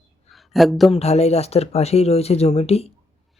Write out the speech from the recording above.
একদম ঢালাই রাস্তার পাশেই রয়েছে জমিটি।